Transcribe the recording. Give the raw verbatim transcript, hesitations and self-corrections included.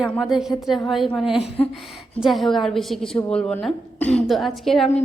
আমাদের ক্ষেত্রে হয়, মানে যাই হোক, আর বেশি কিছু বলবো না। তো আজকের আমি।